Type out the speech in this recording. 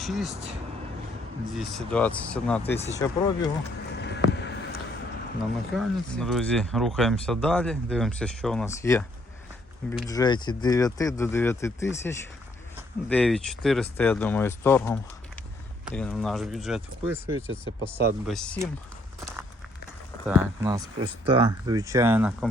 6, 221 тисяча пробігу. На механіці. Друзі, рухаємося далі. Дивимося, що у нас є в бюджеті 9 до 9 тисяч. 9400, я думаю, з торгом. Він в наш бюджет вписується. Це Passat B7. Так, у нас проста, звичайна.